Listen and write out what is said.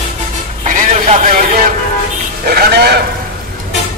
ব্রিজের সাথে ওই যে এখানে।